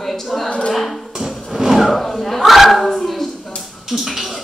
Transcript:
Вече, да. Да.